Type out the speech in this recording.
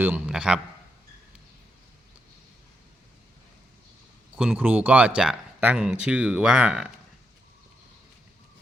มนะครับ คุณครูก็จะตั้งชื่อว่า